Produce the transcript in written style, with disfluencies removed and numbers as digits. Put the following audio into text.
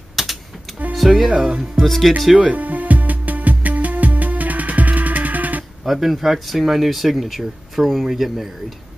So yeah, let's get to it. I've been practicing my new signature for when we get married.